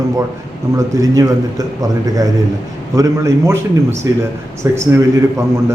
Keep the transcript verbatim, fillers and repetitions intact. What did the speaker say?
നമ്മൾ തിരിഞ്ഞു വന്നിട്ട് പറഞ്ഞിട്ട് കാര്യമില്ല. അവർ നമ്മളുടെ ഇമോഷൻ ഇന്റിമസിയിൽ സെക്സിന് വലിയൊരു പങ്കുണ്ട്.